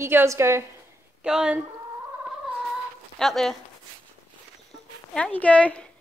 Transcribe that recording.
You girls go. Go on. Out there. Out you go.